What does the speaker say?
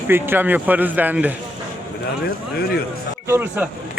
Bir ikram yaparız dendi. Ne örüyor? Olursa.